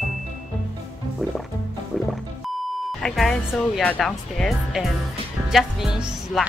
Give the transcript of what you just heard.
Hi guys, so we are downstairs and we just finished lunch.